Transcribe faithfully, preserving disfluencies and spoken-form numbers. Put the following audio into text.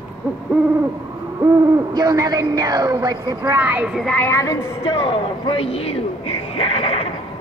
You'll never know what surprises I have in store for you.